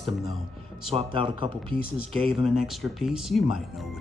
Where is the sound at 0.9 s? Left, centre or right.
Centre.